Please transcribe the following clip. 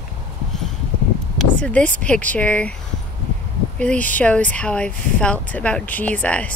So this picture really shows how I've felt about Jesus.